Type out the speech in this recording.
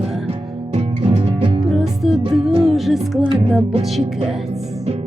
Просто дуже складно, бо чекать.